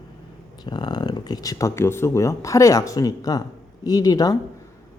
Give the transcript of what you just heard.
자, 이렇게 집합기호 쓰고요. 8의 약수니까 1이랑